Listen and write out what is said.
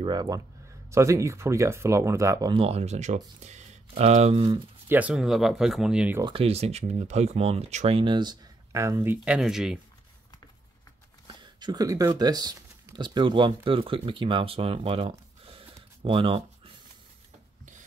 Rare one. So I think you could probably get a full art one of that, but I'm not 100% sure. Yeah, something about Pokemon, you know, you've got a clear distinction between the Pokemon, the trainers, and the energy. Should we quickly build this? Let's build one. Build a quick Mickey Mouse. Why not? Why not?